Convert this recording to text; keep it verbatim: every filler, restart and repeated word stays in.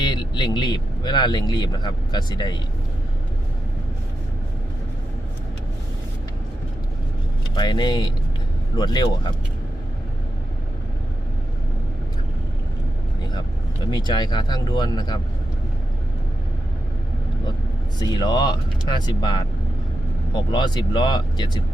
เร่งรีบ เวลาเร่งรีบนะครับก็สิได้ ไปใน รวดเร็วอะครับ นี่ครับจะมีจ่ายค่าทางด่วนนะครับ รถสี่ล้อ ห้าสิบ บาท หกล้อ สิบ ล้อ เจ็ดสิบ